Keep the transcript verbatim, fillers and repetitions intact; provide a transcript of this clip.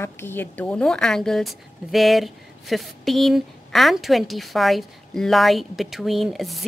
आपके ये दोनों angles where fifteen and twenty-five lie between.